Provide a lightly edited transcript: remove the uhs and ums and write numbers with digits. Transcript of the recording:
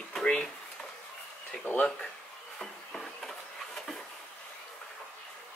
3. Take a look.